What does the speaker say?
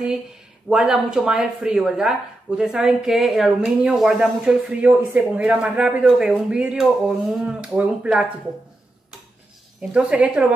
Guarda mucho más el frío, ¿verdad? Ustedes saben que el aluminio guarda mucho el frío y se congela más rápido que un vidrio o en un plástico. Entonces esto lo